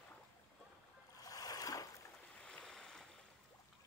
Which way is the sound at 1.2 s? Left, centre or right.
Left.